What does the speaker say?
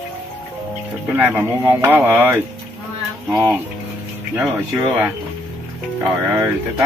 Thịt bữa nay bà mua ngon quá bà ơi. Ngon. Nhớ hồi xưa bà. Trời ơi, tới Tết.